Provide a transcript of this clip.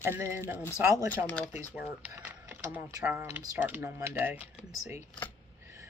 And then, so I'll let y'all know if these work. I'm going to try them starting on Monday and see.